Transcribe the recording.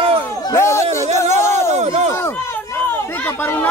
No, no, no. Tico, para un lado.